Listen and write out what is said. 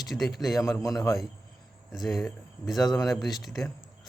বৃষ্টি দেখলেই আমার মনে হয় যে ভিজা যাবে না বৃষ্টিতে।